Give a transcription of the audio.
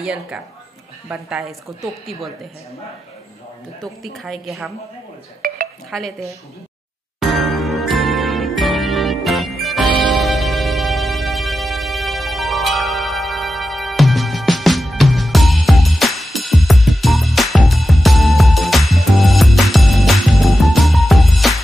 नारियल का बनता है, इसको तोक्ती बोलते हैं। तो तोक्ती खाएंगे हम, खा लेते हैं।